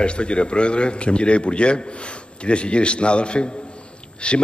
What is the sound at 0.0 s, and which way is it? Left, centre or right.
A man's voice, left.